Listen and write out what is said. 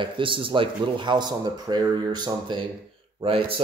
This is like Little House on the Prairie or something, right?